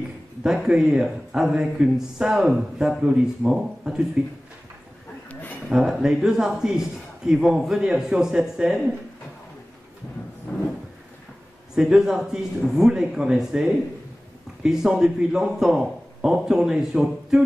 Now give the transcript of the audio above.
D'accueillir avec une salve d'applaudissements, à tout de suite, les deux artistes qui vont venir sur cette scène. Ces deux artistes, vous les connaissez. Ils sont depuis longtemps en tournée sur tout.